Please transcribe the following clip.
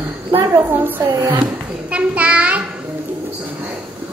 Bắt được con sẻ. Tâm tới.